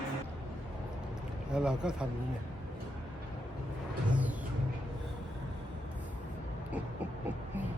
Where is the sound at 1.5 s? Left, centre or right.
Centre.